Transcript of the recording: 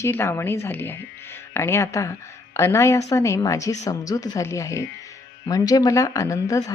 लावणी झाली आहे आणि आता अनायासाने माझी समजूत झाली आहे, म्हणजे मला आनंद झाला.